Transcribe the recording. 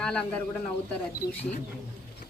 వాళ్ళందరూ కూడా నవ్వుతారు అది చూసి.